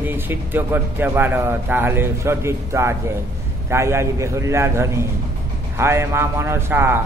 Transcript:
সিদ্ধ করতে পারো তাহলে সতীত্ব আছে। তাই আজ বেহুলা ধ্বনি, হায় মা মনসা।